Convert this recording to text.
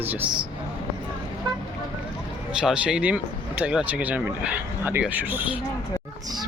Gezeceğiz. Çarşıya gideyim, tekrar çekeceğim video. Hadi görüşürüz. Evet.